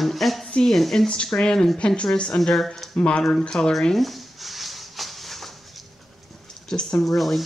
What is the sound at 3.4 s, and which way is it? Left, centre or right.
Speech, left.